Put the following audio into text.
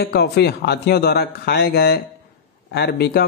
coffee हाथियों द्वारा खाए गए अरेबिका